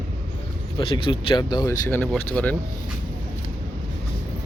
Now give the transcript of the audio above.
পাশে কিছু চেয়ার দেওয়া হয়েছে, সেখানে বসতে পারেন।